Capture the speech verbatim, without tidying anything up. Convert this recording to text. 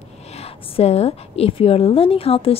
So, if you're learning how to